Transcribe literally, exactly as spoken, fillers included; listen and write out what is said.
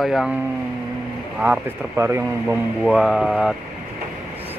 Yang artis terbaru yang membuat.